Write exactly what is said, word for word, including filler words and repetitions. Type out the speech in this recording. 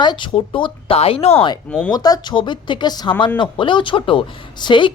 ছোট তাই নয়, মমতার ছবির থেকে সামান্য হলেও ছোট। সেই।